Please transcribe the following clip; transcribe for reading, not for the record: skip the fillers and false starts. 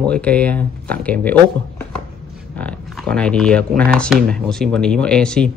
Mỗi cái tặng kèm cái ốp rồi. Đấy, con này thì cũng là hai sim này, một sim vật lý, một eSIM.